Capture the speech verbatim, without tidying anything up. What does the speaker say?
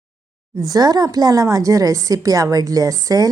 जर आपल्याला माझी रेसिपी आवडली असेल.